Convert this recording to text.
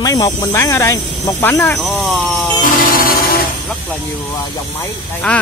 Máy một mình bán ở đây, một bánh á. Nó rất là nhiều dòng máy. Đây.